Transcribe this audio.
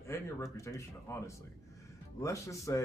And your reputation, honestly. Let's just say